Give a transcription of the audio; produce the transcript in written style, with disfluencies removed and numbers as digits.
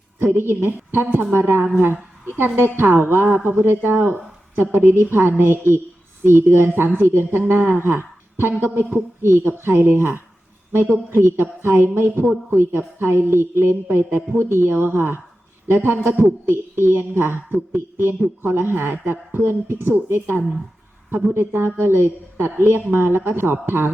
เคยได้ยินไหมท่านธรรมรามค่ะ ที่ท่านได้ข่าวว่าพระพุทธเจ้าจะปรินิพพานในอีก4 เดือน 3-4 เดือนข้างหน้าค่ะ ท่านก็ไม่คลุกคลีกับใครเลยค่ะ ไม่คลุกคลีกับใครไม่พูดคุยกับใครหลีกเล้นไปแต่ผู้เดียวค่ะ แล้วท่านก็ถูกติเตียนค่ะ ถูกติเตียนถูกคอรหาจากเพื่อนภิกษุด้วยกัน พระพุทธเจ้าก็เลยตรัสเรียกมาแล้วก็สอบถาม